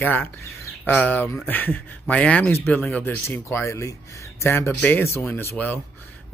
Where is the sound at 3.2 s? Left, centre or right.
Left.